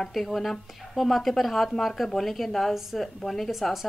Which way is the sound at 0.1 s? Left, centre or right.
Centre.